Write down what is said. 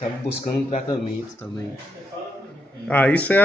Estava buscando um tratamento também. Ah, isso é.